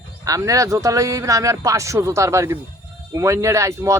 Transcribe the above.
আপনারা জোতা লই আইবেন, আমি আর 500 জোতার বাড়ি দিব। উমাইনের আইস।